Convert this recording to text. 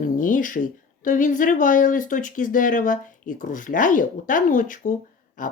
Розумніший, то він зриває листочки з дерева і кружляє у таночку. А